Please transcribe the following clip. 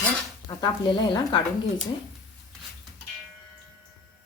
आता आपल्याला ह्याला काढून घ्यायचं आहे.